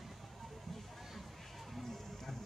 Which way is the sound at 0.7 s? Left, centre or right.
Centre.